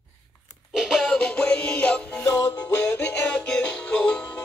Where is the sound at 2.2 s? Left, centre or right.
Left.